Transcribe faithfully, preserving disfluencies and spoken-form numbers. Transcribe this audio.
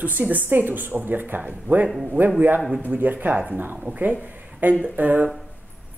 To see the status of the archive, where, where we are with, with the archive now, okay? And uh,